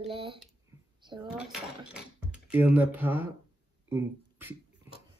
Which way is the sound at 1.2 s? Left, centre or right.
Centre.